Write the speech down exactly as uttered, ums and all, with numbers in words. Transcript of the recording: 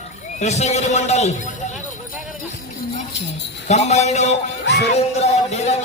Krishnagiri mandal combined Surendra.